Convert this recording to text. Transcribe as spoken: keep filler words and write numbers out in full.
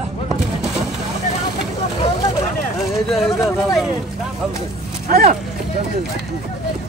এটা এটা।